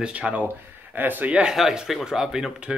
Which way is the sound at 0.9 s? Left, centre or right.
Right.